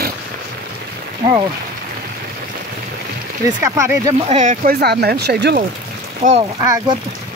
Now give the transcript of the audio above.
Ó. Por isso que a parede é coisada, né? Cheia de lodo. Ó, a água.